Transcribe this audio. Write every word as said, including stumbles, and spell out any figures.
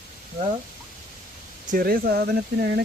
ആ ചെറിയ സാധനത്തിനാണ്.